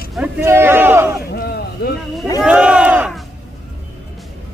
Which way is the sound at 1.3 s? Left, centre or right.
Left.